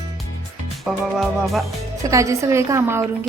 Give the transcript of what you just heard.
बाबा बाबा बाबा. सकाळचे सगळे कामावरून.